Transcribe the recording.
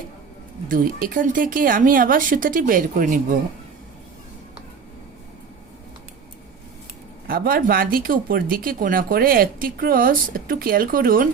2। এখান থেকে আমি আবার সুতাটি বের করে নিব। আবার বাঁ দিকে উপর দিকে কোনা করে একটি ক্রস, একটু খেয়াল করুন।